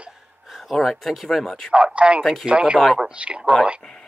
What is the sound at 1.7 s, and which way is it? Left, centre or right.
Speech, right.